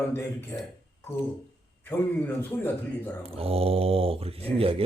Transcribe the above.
이렇게 그 병 읽는 소리가 들리더라고요. 그렇게 신기하게.